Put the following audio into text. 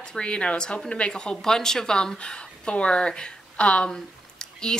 Three, and I was hoping to make a whole bunch of them for